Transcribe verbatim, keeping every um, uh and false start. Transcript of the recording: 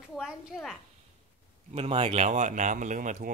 ท่วมใช่ป่ะ มันมาอีกแล้วอะน้ำมันเริ่มมาท่วม